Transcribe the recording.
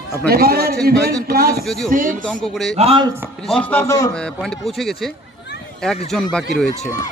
আপনারা দেখতে পাচ্ছেন কয়েকজন প্রতিযোগী যদিও এই মুহূর্তে অঙ্ক করে ফিনিশিং পয়েন্টে পৌঁছে গেছে, একজন বাকি রয়েছে।